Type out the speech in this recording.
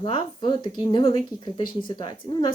В такій невеликій критичній ситуації. Ну, у нас